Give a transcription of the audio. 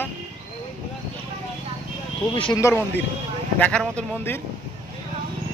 খুবই সুন্দর মন্দির, দেখার মতন মন্দির।